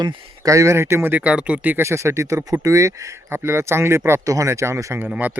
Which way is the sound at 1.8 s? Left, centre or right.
Right.